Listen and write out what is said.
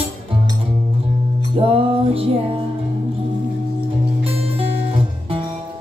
Georgia.